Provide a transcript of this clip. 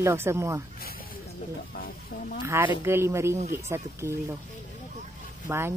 Semua. Harga RM5 1 kilo. Banyak.